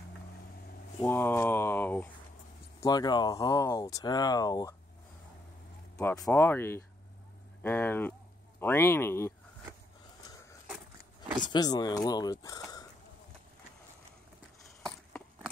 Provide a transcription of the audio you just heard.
Whoa. Like a hotel. But foggy and rainy. It's fizzling a little bit.